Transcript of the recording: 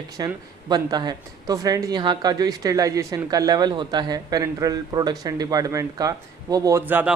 Injection बनता है। तो फ्रेंड्स, यहाँ का जो स्टेरिलाइजेशन का लेवल होता है parenteral production department का, वो बहुत ज़्यादा।